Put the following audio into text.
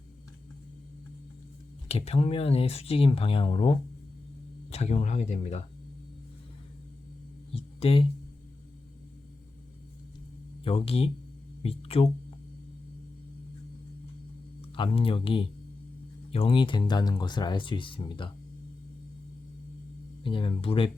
이렇게 평면의 수직인 방향으로 작용을 하게 됩니다. 이때 여기 위쪽 압력이 0이 된다는 것을 알 수 있습니다. 왜냐하면 물의